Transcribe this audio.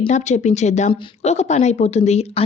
Kidnap చేపించేద్దాం, ఒక పని అయిపోతుంది.